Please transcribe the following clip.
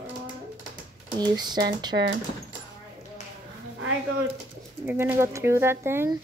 Youth Center. I go. You're gonna go through that thing?